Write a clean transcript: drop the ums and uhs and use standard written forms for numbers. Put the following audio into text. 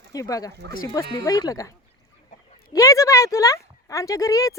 हे बघा कशी बसली, बघितलं का? यायचं बाय तुला आमच्या घरी यायचं.